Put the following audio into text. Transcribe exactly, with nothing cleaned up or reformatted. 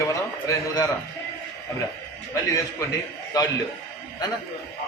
మనం రే నువ్వు దారా అవిరా మళ్ళీ వేసుకోండి తాళ్ళు నాన్న.